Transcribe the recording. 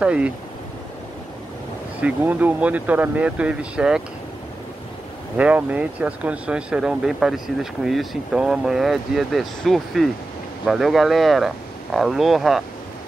Aí. Segundo o monitoramento WaveCheck, realmente as condições serão bem parecidas com isso. Então amanhã é dia de surf. Valeu, galera. Aloha!